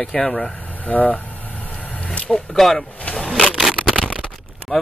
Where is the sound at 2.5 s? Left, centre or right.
Centre.